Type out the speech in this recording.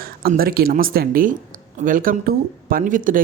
అందరికీ నమస్తే అండి. Welcome to Fun with.